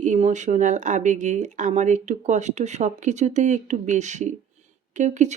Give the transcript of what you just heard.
Emotional, আবেগী, আমার একটু কষ্ট সব কিছুতেই একটু বেশি। কেউ কিছু।